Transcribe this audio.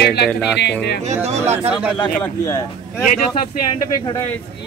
1.5 लाख। 2 लाख लाख दिया है। ये जो सबसे एंड पे खड़ा है।